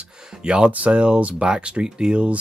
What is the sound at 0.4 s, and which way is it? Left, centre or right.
Speech, right.